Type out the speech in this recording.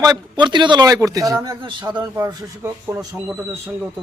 প্রতিনিয়ত লড়াই করতেছি। আমি একজন সাধারণ পার্শ্ব শিক্ষক, কোনো সংগঠনের সঙ্গে।